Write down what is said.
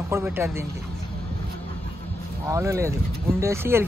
కూడా పెట్టారు దీనికి, మామూలుగా లేదు. గుండేసి.